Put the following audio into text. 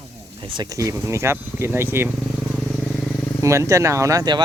ไอศครีมนี่ครับ กินไอศครีม เหมือนจะหนาวนะ แต่ว่า